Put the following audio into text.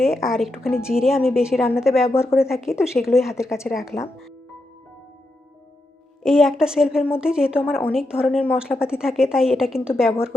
আর একটুখানি জিরে আমি বেশি রান্নাতে ব্যবহার করে থাকি, তো সেগুলোই হাতের কাছে রাখলাম। এই একটা সেলফের মধ্যে যেহেতু আমার অনেক ধরনের মশলাপাতি থাকে, তাই এটা কিন্তু ব্যবহার।